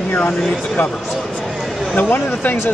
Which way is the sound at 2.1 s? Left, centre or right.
Left.